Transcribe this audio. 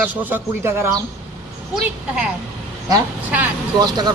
শসা, 20 টাকার আম। 20, হ্যাঁ। হ্যাঁ। 60। 10 টাকার।